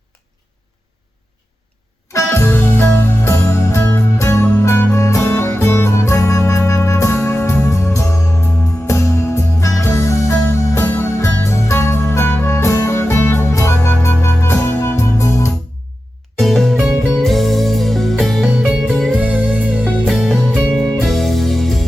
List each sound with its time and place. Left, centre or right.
2.1 s music: left
16.4 s music: centre
18.4 s music: centre
19.2 s music: right
20.1 s music: centre